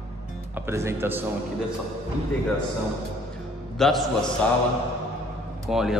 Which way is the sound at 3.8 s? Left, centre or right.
Centre.